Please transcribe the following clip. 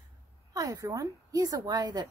Hi everyone, here's a way that